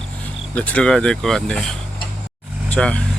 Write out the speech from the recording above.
이제 들어가야 될 것 같네요. 자,